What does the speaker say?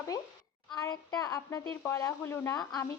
আর একটা আপনাদের বলা হলো না, আমি।